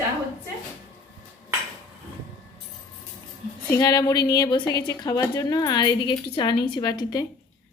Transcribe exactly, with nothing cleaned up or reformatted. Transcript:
চা হচ্ছে, সিঙ্গারা মুড়ি নিয়ে বসে গেছি খাবার জন্য। আর এদিকে একটু চা নিয়েছি বাটিতে।